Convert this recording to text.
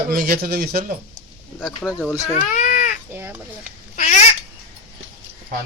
मी घेत होतो, विसरलो. दाखव ना जवळचं. या बघ ना.